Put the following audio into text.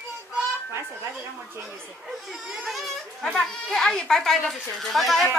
关噻，关噻，让我剪就是。拜拜，给阿姨拜拜的，拜拜。